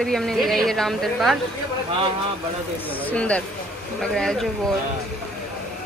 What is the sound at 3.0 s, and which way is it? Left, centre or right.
Speech, centre.